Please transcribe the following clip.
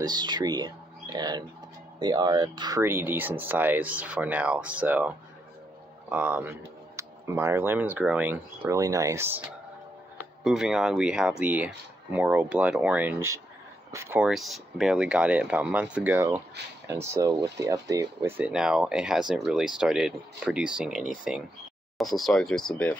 This tree, and they are a pretty decent size for now, so Meyer lemon's growing really nice. Moving on, we have the Moro Blood Orange. Of course, barely got it about a month ago, and so with the update with it now, it hasn't really started producing anything. Also started just a bit.